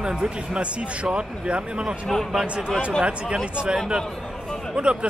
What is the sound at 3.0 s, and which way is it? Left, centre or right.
Speech, right.